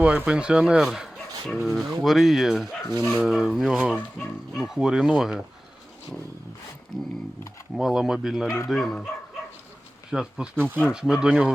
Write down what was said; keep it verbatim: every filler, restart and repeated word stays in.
Пенсіонер е, хворіє, він, е, в нього, ну, хворі ноги, м, маломобільна людина. Зараз поспілкуємось, ми до нього.